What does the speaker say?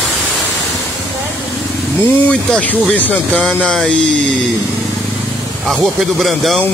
Muita chuva em Santana e a Rua Pedro Brandão.